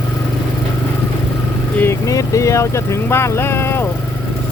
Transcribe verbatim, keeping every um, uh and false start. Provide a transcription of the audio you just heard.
อีกนิดเดียวจะถึงบ้านแล้ว